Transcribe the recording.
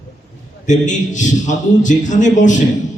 তেমনি সাধু যেখানে বসেন।